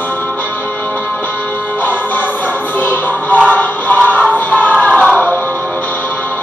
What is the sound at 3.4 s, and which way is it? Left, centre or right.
Music, left.